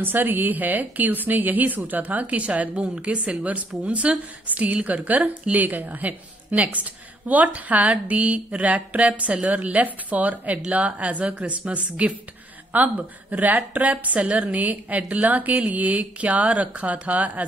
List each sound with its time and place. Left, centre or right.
0.0 s a woman's voice: right